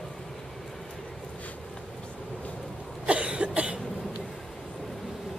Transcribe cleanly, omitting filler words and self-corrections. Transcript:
(no speech)